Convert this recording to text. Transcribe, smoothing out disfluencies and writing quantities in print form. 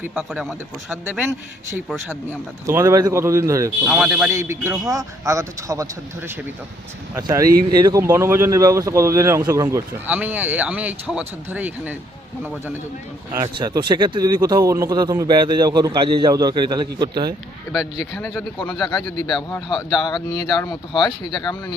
কৃপা করে আমাদের প্রসাদ দেবেন, সেই প্রসাদ নিয়ে আমরা ধন্য। তোমাদের বাড়িতে কতদিন ধরে? আমাদের বাড়ি এই বিগ্রহ আগত 6 বছর ধরে সেবিত হচ্ছে। আচ্ছা, আর এরকম বনভোজনের ব্যবস্থা কতদিনে অংশগ্রহণ করছো? আমি এই 6 বছর ধরে এখানে বনভোজনে যোগদান করছি। আচ্ছা, তো সেক্ষেত্রে যদি কোথাও অন্য কোথাও তুমি বেড়াতে যাও, কোনো কাজে যাও দরকারি, তাহলে কি করতে হয়? এবার যেখানে যদি কোনো জায়গায় যদি ব্যবহার হয়, জায়গা নিয়ে যাওয়ার মতো হয়, সেই জায়গায় আমরা নিয়ে।